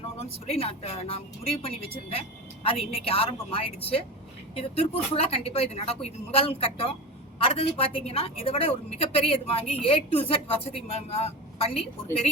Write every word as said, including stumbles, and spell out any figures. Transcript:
பண்ணணும்னு சொல்லி நான் த- நான் முடிவு பண்ணி வச்சிருந்தேன். அது இன்னைக்கு ஆரம்பம் ஆயிடுச்சு. இது திருப்பூர் ஃபுல்லாக கண்டிப்பாக இது நடக்கும். இது முதல் கட்டம். அடுத்தது பார்த்தீங்கன்னா, இதை விட ஒரு மிகப்பெரிய இது வாங்கி A to Z வசதி ம- ம- பண்ணி ஒரு பெரிய.